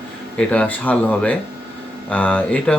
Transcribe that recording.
এটা শাল হবে। এটা।